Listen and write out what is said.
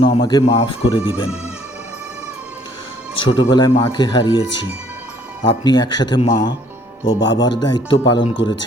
আমাকে মাফ করে দিবেন। ছোটবেলায় মাকে হারিয়েছি। আপনি একসাথে মা ও বাবার দায়িত্ব পালন করেছেন।